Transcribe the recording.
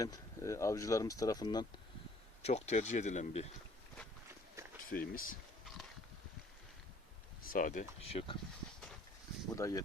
Avcılarımız tarafından çok tercih edilen bir tüfeğimiz. Sade, şık. Bu da.